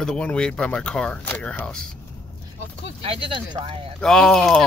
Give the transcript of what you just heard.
The one we ate by my car at your house. Of course, I didn't try it. Oh.